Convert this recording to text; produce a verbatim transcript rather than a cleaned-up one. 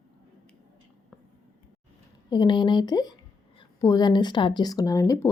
ఇక నేనైతే పూజ అనేది స్టార్ట్ చేసుకున్నానండి.